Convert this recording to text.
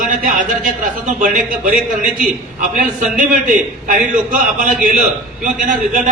त्या आजाराच्या त्रासातून बरे करण्याची आपल्याला संधी मिळते. काही लोक आपल्याला गेलं किंवा त्यांना रिझल्ट.